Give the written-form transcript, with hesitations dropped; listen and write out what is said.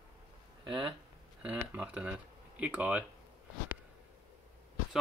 Hä? Hä? Macht er nicht. Egal. So.